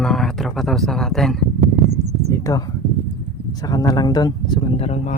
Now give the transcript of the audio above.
Mga tropa, tapos na natin. Dito. Saka na lang doon sa bandaron mga.